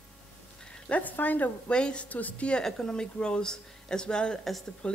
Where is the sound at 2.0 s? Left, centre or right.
Left.